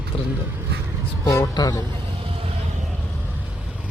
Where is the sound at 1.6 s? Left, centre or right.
Left.